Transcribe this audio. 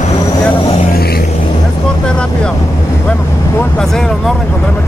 Es corte rápido. Bueno, tuve el placer y el honor de encontrarme.